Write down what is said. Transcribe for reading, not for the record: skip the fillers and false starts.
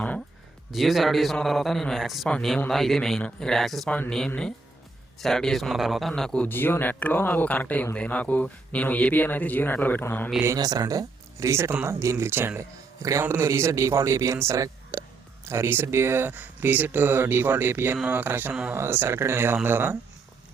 Jio select చేసుకున్న తర్వాత నేను access point name ఉందా, ఇదే మెయిన్. ఇక్కడ యాక్సెస్ పాయింట్ నేమ్ని సెలెక్ట్ చేసుకున్న తర్వాత నాకు జియో నెట్లో నాకు కనెక్ట్ అయ్యి ఉంది. నేను ఏపీఎన్ అయితే జియో నెట్లో పెట్టుకున్నాను. మీరు ఏం చేస్తారంటే రీసెట్ ఉందా, దీన్ని క్లిక్ చేయండి. ఇక్కడ ఏముంటుంది, reset default APN select, reset default APN connection selected అనేది ఉంది కదా.